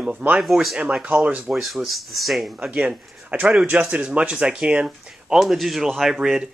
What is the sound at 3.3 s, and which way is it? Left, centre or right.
Speech, right.